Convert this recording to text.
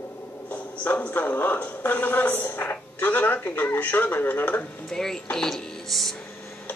Something's going on. Look at this. Do the knock again. You showed me, remember? Very 80s.